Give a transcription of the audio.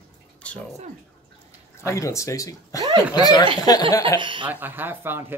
So, how you doing, Stacy? I'm sorry. I have found